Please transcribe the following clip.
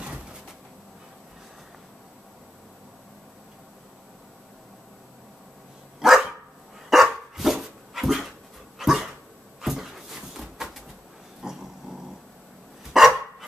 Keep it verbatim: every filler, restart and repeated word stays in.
(no speech)